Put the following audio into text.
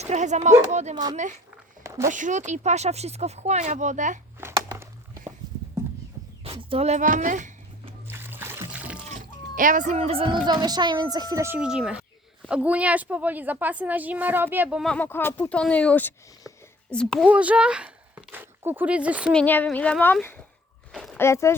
Trochę za mało wody mamy, bo śród i pasza wszystko wchłania wodę. Dolewamy. Ja was nie będę zanudzał mieszaniem, więc za chwilę się widzimy. Ogólnie już powoli zapasy na zimę robię, bo mam około pół tony już zboża. Kukurydzy w sumie nie wiem, ile mam, ale też.